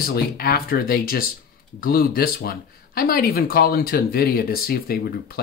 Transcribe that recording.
Easily after they just glued this one. I might even call into NVIDIA to see if they would replace.